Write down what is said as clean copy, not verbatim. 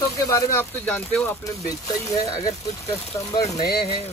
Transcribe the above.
के बारे में आप तो जानते हो, आपने बेचता ही है। अगर कुछ कस्टमर नए हैं।